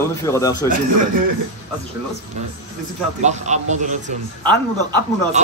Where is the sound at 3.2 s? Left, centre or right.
Right.